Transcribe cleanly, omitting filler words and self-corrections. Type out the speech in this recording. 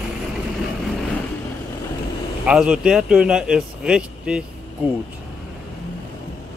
Also der Döner ist richtig gut.